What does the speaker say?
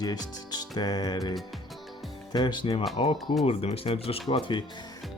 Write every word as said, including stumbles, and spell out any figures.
trzydzieści cztery. Też nie ma. O kurde, myślałem, że troszkę łatwiej.